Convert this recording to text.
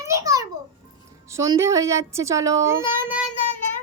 করব। সন্ধে হয়ে যাচ্ছে, চলো। না না না না।